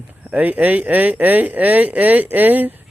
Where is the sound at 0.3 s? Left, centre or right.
Right.